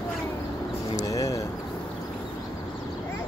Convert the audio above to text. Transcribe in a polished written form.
Yeah.